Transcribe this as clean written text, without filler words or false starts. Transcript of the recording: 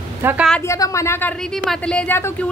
थका दिया तो मना कर रही थी मत ले जा, तो क्यों।